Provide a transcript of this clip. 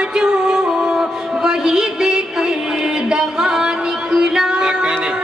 जो वही देकर दगा निकला।